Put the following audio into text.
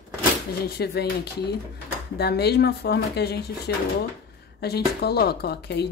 A gente vem aqui, da mesma forma que a gente tirou, a gente coloca, ó, que aí